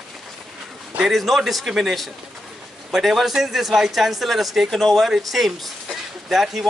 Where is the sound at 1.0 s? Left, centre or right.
Centre.